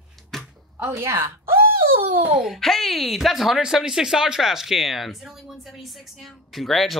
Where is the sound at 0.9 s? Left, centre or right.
Right.